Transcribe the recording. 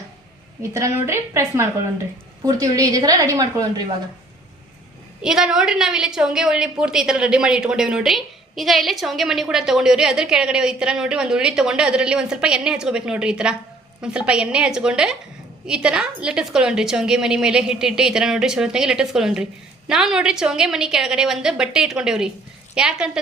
ಈ ಥರ ನೋಡ್ರಿ ಪ್ರೆಸ್ ಮಾಡ್ಕೊಳ್ಳೋಣ್ರಿ. ಪೂರ್ತಿ ಉಳ್ಳಿ ಇದೇ ಥರ ರೆಡಿ ಮಾಡ್ಕೊಳ್ಳೋಣ್ರಿ. ಇವಾಗ ಈಗ ನೋಡ್ರಿ, ನಾವಿಲ್ಲಿ ಚೊಂಗೆ ಉಳ್ಳಿ ಪೂರ್ತಿ ಈ ಥರ ರೆಡಿ ಮಾಡಿ ಇಟ್ಕೊಂಡೇವಿ ನೋಡ್ರಿ. ಈಗ ಇಲ್ಲಿ ಚೊಂಗೆ ಮಣಿ ಕೂಡ ತೊಗೊಂಡೇವ್ರಿ. ಅದ್ರ ಕೆಳಗಡೆ ಈ ಥರ ನೋಡ್ರಿ ಒಂದು ಉಳ್ಳಿ ತೊಗೊಂಡು ಅದರಲ್ಲಿ ಒಂದು ಸ್ವಲ್ಪ ಎಣ್ಣೆ ಹಚ್ಕೋಬೇಕು ನೋಡ್ರಿ. ಈ ಥರ ಒಂದು ಸ್ವಲ್ಪ ಎಣ್ಣೆ ಹಚ್ಕೊಂಡು ಈ ಥರ ಲಟ್ಟಿಸ್ಕೊಳ್ಳೋಣ್ರಿ. ಚೊಂಗೆ ಮಣಿ ಮೇಲೆ ಹಿಟ್ಟಿಟ್ಟು ಈ ಥರ ನೋಡ್ರಿ ಚಲೋತ್ನಾಗಿ ಲಟ್ಟಿಸ್ಕೊಳ್ಳೋಣ್ರಿ. ನಾವು ನೋಡ್ರಿ ಚೊಂಗೆ ಮಣಿ ಕೆಳಗಡೆ ಒಂದು ಬಟ್ಟೆ ಇಟ್ಕೊಂಡೇವ್ರಿ. ಯಾಕಂತ.